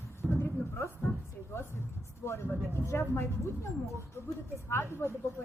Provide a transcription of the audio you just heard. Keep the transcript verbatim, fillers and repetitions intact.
Потрібно просто цей досвід створювати. І вже в майбутньому ви будете згадувати.